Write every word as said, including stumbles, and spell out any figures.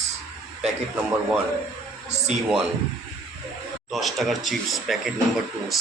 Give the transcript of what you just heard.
Packet number one C one. দশ টাকার chips packet number two.